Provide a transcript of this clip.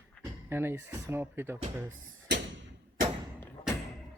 Yana eskisini olib ketyapmiz.